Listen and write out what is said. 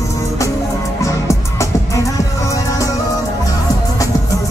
And I know, and I know.